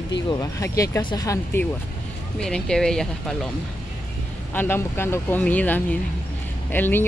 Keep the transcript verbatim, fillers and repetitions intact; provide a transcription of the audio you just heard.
Digo, va, aquí hay casas antiguas. Miren qué bellas las palomas. Andan buscando comida, miren. El niño.